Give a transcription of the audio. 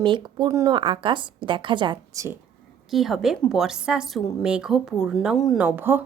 মেঘপূর্ণ আকাশ দেখা যাচ্ছে। কি হবে? বর্ষাসু মেঘপূর্ণং নভ।